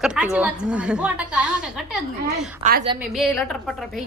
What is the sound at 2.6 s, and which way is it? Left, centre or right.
Speech, right.